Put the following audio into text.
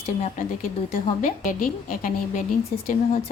আপনাদেরকে ধুতে হবে। বেডিং, এখানে এই বেডিং সিস্টেমে হচ্ছে।